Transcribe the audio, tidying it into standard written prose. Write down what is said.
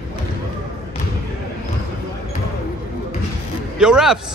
Yo, refs!